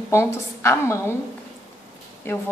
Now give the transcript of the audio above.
Pontos à mão. Eu vou